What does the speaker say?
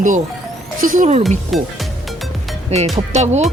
스스로를 믿고, 네, 덥다고.